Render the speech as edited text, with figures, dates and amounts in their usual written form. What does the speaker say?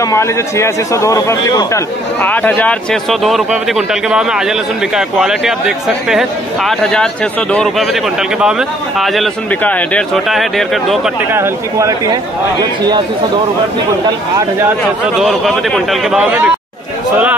मान लीजिए 8602 रुपये प्रति क्विंटल, 8602 रुपये प्रति क्विंटल के भाव में आज लहसुन बिका है। क्वालिटी आप देख सकते हैं, 8602 रुपये प्रति क्विंटल के भाव में आज लहसुन बिका है। ढेर छोटा है, ढेर कर 2 कट्टे का हल्की क्वालिटी है, जो 8602 रुपये प्रति क्विंटल, 8602 रुपये प्रति क्विंटल के भाव में। 16।